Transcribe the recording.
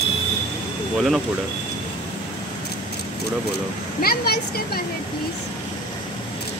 बोलो ना पुढं पुढं बोलो. Ma'am, one step ahead, please.